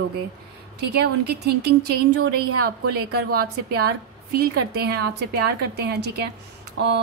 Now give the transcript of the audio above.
ठीक है। उनकी थिंकिंग चेंज हो रही है आपको लेकर, वो आपसे प्यार फील करते हैं, आपसे प्यार करते हैं, ठीक है। और।